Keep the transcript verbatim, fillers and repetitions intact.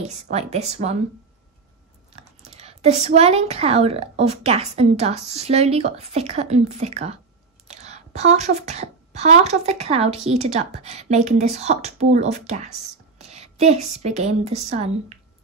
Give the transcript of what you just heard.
Like this one. The swirling cloud of gas and dust slowly got thicker and thicker. Part of, part of the cloud heated up, making this hot ball of gas. This became the sun.